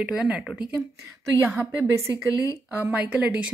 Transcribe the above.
या नेटो, ठीक है। तो यहाँ पे basically Michael addition.